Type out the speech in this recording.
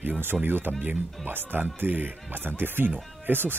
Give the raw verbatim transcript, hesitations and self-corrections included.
Y un sonido también bastante, bastante fino. Eso.